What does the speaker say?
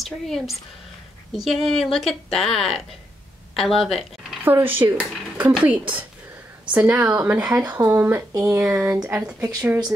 Terrariums. Yay, look at that. I love it. Photo shoot complete. So now I'm gonna head home and edit the pictures.